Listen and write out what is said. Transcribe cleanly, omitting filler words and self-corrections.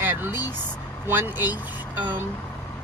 At least 1/8.